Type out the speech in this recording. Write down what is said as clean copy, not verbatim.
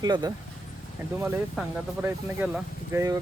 होतं आणि तुम्हाला हेच सांगायचा प्रयत्न केला की गाई.